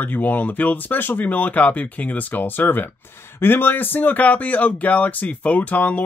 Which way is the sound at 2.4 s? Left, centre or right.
Left.